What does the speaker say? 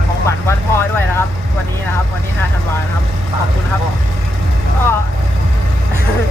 ของขวัญวันพ่อด้วยนะครับ วันนี้นะครับ วันที่5 ธันวานะครับ ขอบคุณครับ ก็